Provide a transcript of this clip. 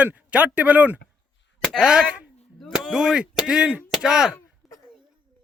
চারটি বেলুন, 1 2 3 4।